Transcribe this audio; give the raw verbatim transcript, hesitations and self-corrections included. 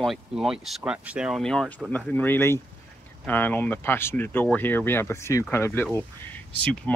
Light, light scratch there on the arch, but nothing really. And on the passenger door here, we have a few kind of little supermarket.